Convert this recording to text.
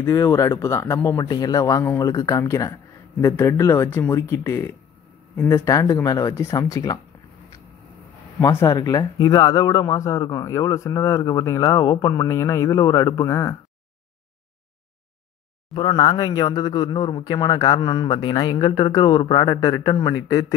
இதுவே ஒரு அடுப்பு தான். நம்ப மாட்டீங்கல்ல, வாங்க உங்களுக்கு காமிக்கிறேன். இந்த த்ரெட்டில் வச்சு முறுக்கிட்டு இந்த ஸ்டாண்டுக்கு மேலே வச்சு சமைச்சிக்கலாம். மாசாக இருக்குல்ல? இது அதை விட மாசாக இருக்கும். எவ்வளோ சின்னதாக இருக்குது பார்த்தீங்களா? ஓப்பன் பண்ணிங்கன்னா இதில் ஒரு அடுப்புங்க. அப்புறம் நாங்கள் இங்கே வந்ததுக்கு இன்னொரு முக்கியமான காரணம்னு பார்த்தீங்கன்னா, எங்கள்கிட்ட இருக்கிற ஒரு ப்ராடக்ட்டை ரிட்டர்ன் பண்ணிவிட்டு.